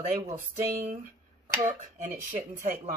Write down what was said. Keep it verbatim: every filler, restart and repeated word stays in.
They will steam, cook, and it shouldn't take long.